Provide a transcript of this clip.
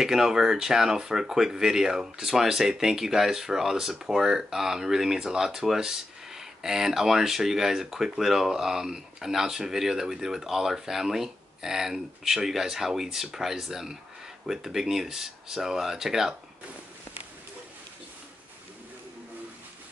Taking over her channel for a quick video. Just wanted to say thank you guys for all the support. It really means a lot to us. And I wanted to show you guys a quick little announcement video that we did with all our family and show you guys how we surprised them with the big news. So check it out.